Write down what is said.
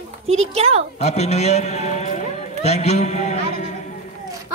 ചിരിക്കണോ? Happy New Year. Thank you.